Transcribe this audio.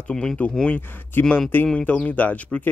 Muito ruim, que mantém muita umidade, porque